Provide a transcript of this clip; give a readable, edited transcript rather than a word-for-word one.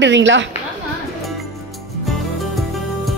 சாப்பிட்றீங்களா?